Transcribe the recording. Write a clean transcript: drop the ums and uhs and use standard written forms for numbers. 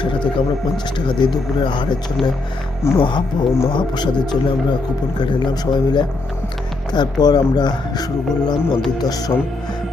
সেটা থেকে আমরা 50 টাকা দিয়ে দুপুরের আহারের জন্য মহাপ্রসাদের জন্য আমরা কুপন কেটে নিলাম সবাই মিলে। তারপর আমরা শুরু করলাম মন্দির দর্শন।